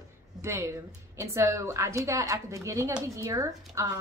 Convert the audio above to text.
Boom. And so I do that at the beginning of the year.